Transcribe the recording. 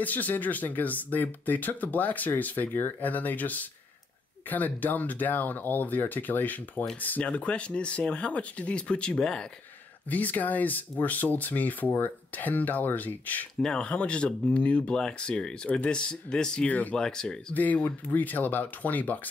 It's just interesting because they took the Black Series figure and then they just kind of dumbed down all of the articulation points. Now the question is, Sam, how much do these put you back? These guys were sold to me for $10 each. Now, how much is a new Black Series, or this year of Black Series? They would retail about $20.